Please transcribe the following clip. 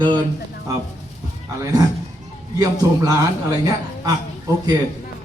ดิน อะไรนะ เยี่ยมชมร้านอะไรเงี้ยอ่ะโอเค